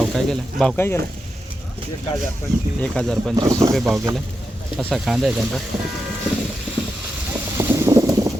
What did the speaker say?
भाव काय गेला? भाव काय गेला? 1025. 1025 रुपये भाव गेला. असा कांदा आहे त्यांचा.